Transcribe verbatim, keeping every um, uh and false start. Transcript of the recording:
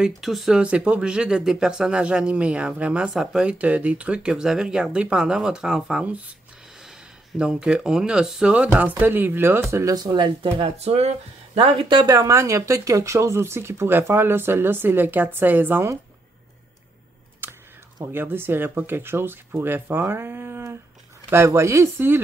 Être tout ça. C'est pas obligé d'être des personnages animés, hein. Vraiment, ça peut être des trucs que vous avez regardés pendant votre enfance. Donc, on a ça dans ce livre-là, celui-là sur la littérature. Dans Rita Berman, il y a peut-être quelque chose aussi qui pourrait faire. Là, celui-là, c'est le quatre saisons. On va regarder s'il n'y aurait pas quelque chose qui pourrait faire. Ben, vous voyez ici,